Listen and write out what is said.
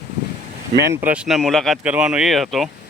Main પ્રશ્ન મુલાકાત કરવાનો એ હતો.